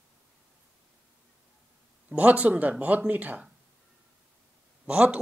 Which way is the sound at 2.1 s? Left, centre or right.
Centre.